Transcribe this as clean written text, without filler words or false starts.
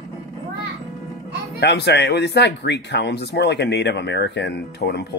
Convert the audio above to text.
I'm sorry, it's not Greek columns. It's more like a Native American totem pole.